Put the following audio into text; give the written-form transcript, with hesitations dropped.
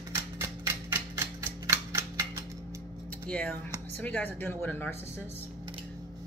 Yeah, some of you guys are dealing with a narcissist.